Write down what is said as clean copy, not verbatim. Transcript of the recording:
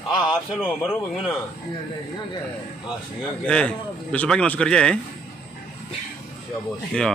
Absen lo, baru bagaimana? Besok pagi masuk kerja, e? Siap, Bos. Iya.